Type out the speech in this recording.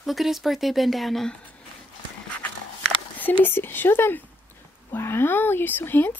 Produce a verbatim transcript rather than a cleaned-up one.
Look at his birthday bandana. Simbi, show them. Wow, you're so handsome.